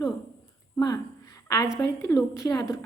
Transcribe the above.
মা, আজ বাড়িতে লক্ষ্মীর আদর।